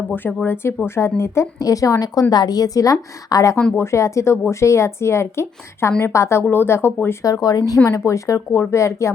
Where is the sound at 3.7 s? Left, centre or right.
Left.